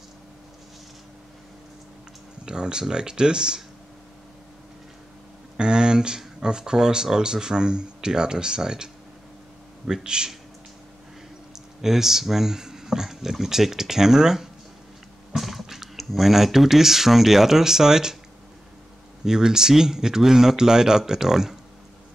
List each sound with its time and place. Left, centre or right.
2.4 s speech: centre
5.6 s speech: centre
11.5 s speech: centre
19.2 s speech: centre